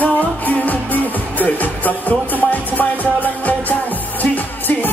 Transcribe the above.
คืนดีเกิดปรับตัวทำไมทำไมเธอลังเลใจที่